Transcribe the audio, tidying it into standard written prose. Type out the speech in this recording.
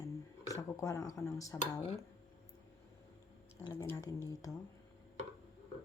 So, kukuha lang ako ng sabaw. Lalagyan natin dito.